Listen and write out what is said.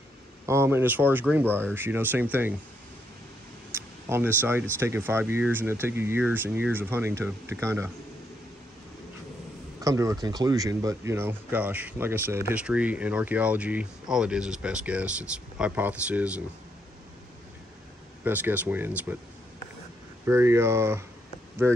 And as far as Greenbriars, you know, same thing. On this site, it's taken 5 years, and it'll take you years and years of hunting to kind of come to a conclusion. But, you know, gosh, like I said, history and archaeology, all it is is best guess. It's hypothesis, and best guess wins. But very, very